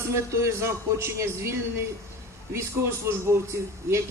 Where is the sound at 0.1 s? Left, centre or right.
Right.